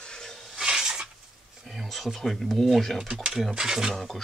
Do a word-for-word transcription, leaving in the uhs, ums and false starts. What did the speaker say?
Et on se retrouve avec du bon, j'ai un peu coupé un peu comme un cochon.